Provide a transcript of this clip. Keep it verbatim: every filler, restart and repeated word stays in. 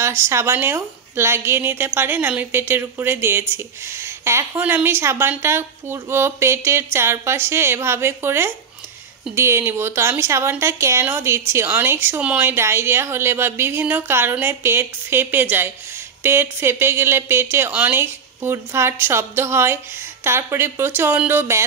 সাবানেও লাগিয়ে নিতে পারেন। আমি পেটের উপরে দিয়েছি। এখন আমি সাবানটা পুরো পেটের চারপাশে এভাবে করে দিয়ে নিব। তো আমি সাবানটা কেন দিচ্ছি, অনেক সময় ডায়রিয়া হলে বা বিভিন্ন কারণে পেট ফেঁপে যায়। পেট ফেঁপে গেলে পেটে অনেক ভুটভাট শব্দ হয়, তারপরে প্রচণ্ড ব্যথা।